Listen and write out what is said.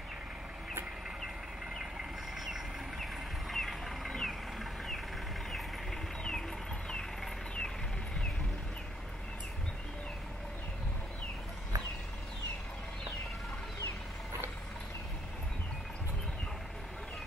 (no speech)